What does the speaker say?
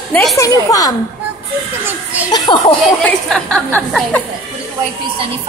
Next time you come. No, please can I play? Yeah, next time you come, you can play with it. Put it away, please, Danny.